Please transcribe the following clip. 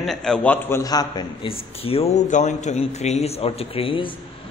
What will happen? Is Q going to increase or decrease?